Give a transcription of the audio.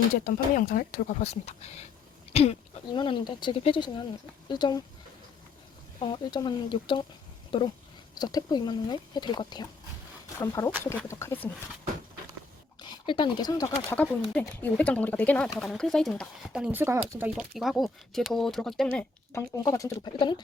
공지했던 판매 영상을 들고 와봤습니다. 2만원인데 지급해주시면 1.6 정도로 해서 택포 2만원에 해드릴 것 같아요. 그럼 바로 소개해보도록 하겠습니다. 일단 이게 상자가 작아 보이는데 이 500장 덩어리가 4개나 들어가는 큰 사이즈입니다. 일단 인수가 진짜 이거 하고 뒤에 더 들어가기 때문에 원가가 진짜 높아요. 일단은.